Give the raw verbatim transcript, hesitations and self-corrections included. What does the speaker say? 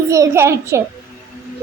Yeter.